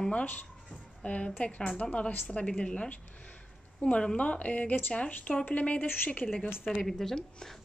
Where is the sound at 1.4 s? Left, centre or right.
Left.